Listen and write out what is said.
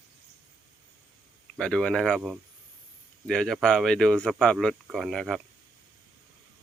มาดูนะครับผม เดี๋ยวจะพาไปดูสภาพรถก่อนนะครับ